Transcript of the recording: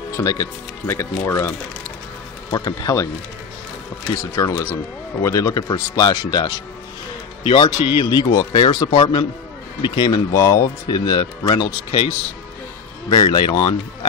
To make it more compelling a piece of journalism? Or were they looking for a splash and dash? The RTE Legal Affairs Department became involved in the Reynolds case very late on.